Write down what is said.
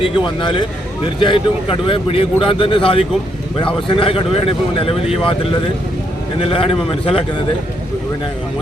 വന്നാൽ തീർച്ചയായിട്ടും കടുവയെ പിടികൂടാൻ തന്നെ സാധിക്കും. ഒരു അവശനായ കടുവയാണ് ഇപ്പോൾ നിലവിൽ ഈ ഭാഗത്തുള്ളത് എന്നുള്ളതാണ് ഇപ്പോൾ മനസ്സിലാക്കുന്നത്. പിന്നെ.